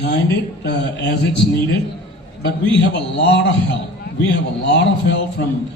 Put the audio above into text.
Behind it as it's needed, but we have a lot of help. We have a lot of help from